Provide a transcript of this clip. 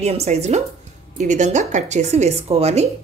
Medium సైజులో ఈ విధంగా కట్ చేసి వేసుకోవాలి.